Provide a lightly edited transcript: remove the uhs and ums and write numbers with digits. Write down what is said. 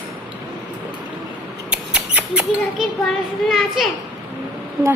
দিদি কাকির পড়াশোনা আছে? না।